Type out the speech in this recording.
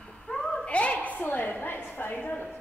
Frog. Excellent. Let's find a little